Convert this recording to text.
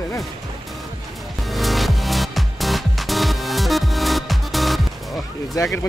होइन। यो ज्याकेट।